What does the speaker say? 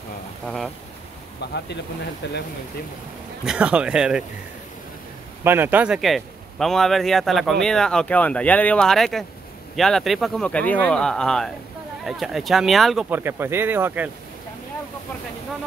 Ajá. Bajate y le pones el teléfono encima. A ver. Bueno, entonces, ¿qué? Vamos a ver si ya está la comida o qué onda. ¿Ya le dio bajareque? Ya la tripa como que dijo, échame algo porque pues sí, dijo aquel. Échame algo porque si no, no.